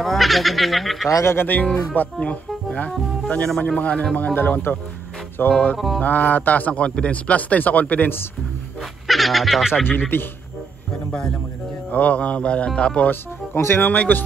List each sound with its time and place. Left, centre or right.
0.0 s speech: centre
1.2 s speech: left
2.1 s a man's voice: left
4.4 s speech: left
5.5 s a man's voice: centre
9.0 s speech: centre
9.8 s speech: left
11.9 s a man's voice: left
13.1 s a man's voice: left